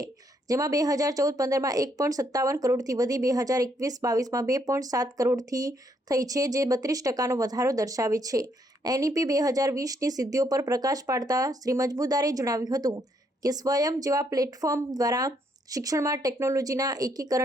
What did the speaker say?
જેમાં 2014-15માં 1.57 કરોડથી વધી 2021-22માં 2.7 કરોડથી થઈ છે, જે 32%નો વધારો દર્શાવે છે. એનઈપી 2020ની સિદ્ધિઓ પર પ્રકાશ પાડતા શ્રી મજમુદારે જણાવ્યું હતું કે સ્વયં જેવા પ્લેટફોર્મ દ્વારા શિક્ષણમાં ટેકનોલોજીના એકીકરણ.